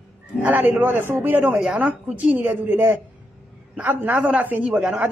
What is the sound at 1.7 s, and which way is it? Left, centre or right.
Speech, right.